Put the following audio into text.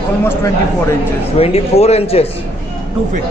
Almost 24 inches. 24 inches. 2 feet.